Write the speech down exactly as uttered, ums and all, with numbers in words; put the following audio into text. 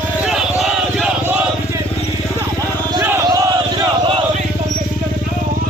জিন্দাবাদ, জিন্দাবাদ।